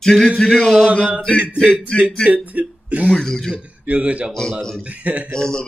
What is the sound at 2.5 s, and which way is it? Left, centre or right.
Speech, right.